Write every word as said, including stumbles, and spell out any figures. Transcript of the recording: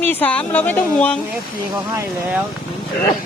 มีสามเราไม่ต้องห่วง FC เขาให้แล้วถึงจะได้